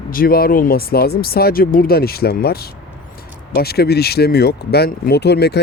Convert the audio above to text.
Civarı olması lazım. Sadece buradan işlem var. Başka bir işlemi yok. Ben motor mekanik